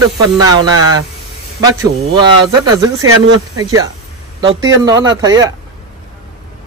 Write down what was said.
Được phần nào là bác chủ rất là giữ xe luôn anh chị ạ. Đầu tiên đó là thấy ạ.